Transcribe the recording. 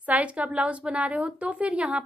size का blouse बना रहे हो तो फिर यहाँ